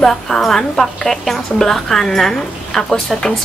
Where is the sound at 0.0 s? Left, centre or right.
Centre.